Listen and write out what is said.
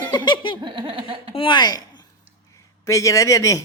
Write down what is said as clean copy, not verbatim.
ห่วย เป็นจั่งใดเดี๋ยวนี้